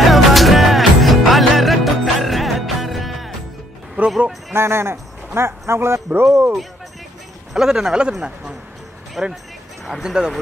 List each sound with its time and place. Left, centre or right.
0.0 s music: centre
4.0 s music: right
4.6 s a man's voice: right
7.5 s a man's voice: centre